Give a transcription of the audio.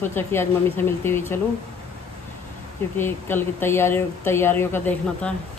सोचा कि आज मम्मी से मिलती हुई चलूँ, क्योंकि कल की तैयारियों का देखना था।